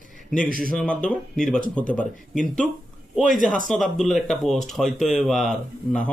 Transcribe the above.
নেগোসিয়েশনের মাধ্যমে নির্বাচন হতে পারে। কিন্তু ওই যে হাসনাত আবদুল্লাহর একটা পোস্ট, হয়তো এবার না।